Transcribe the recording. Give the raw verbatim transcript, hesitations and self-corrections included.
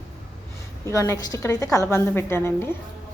ఇక నెక్స్ట్ ఇక్కడైతే కలబంద పెట్టానండి.